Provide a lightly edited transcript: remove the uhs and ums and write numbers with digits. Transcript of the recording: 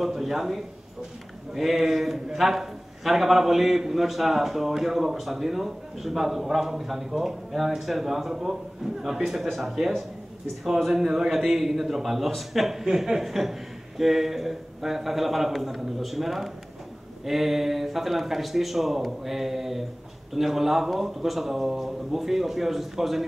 Τον Γιάννη. Χάρηκα πάρα πολύ που γνώρισα τον Γιώργο Παπακωνσταντίνου, όπως είπα, τοπογράφο μηχανικό, έναν εξαίρετο άνθρωπο, με απίστευτες αρχές. Δυστυχώς δεν είναι εδώ γιατί είναι ντροπαλός και θα ήθελα πάρα πολύ να ήταν εδώ σήμερα. Θα ήθελα να ευχαριστήσω τον εργολάβο, τον Κώστα τον Μπούφη, ο οποίος δυστυχώς δεν